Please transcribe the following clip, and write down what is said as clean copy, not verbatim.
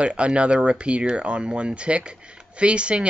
Put another repeater on 1 tick, facing